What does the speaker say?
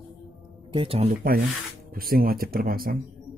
Oke, jangan lupa ya, bushing wajib terpasang.